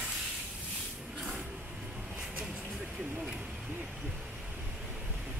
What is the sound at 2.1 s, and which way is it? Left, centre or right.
Vehicle, centre.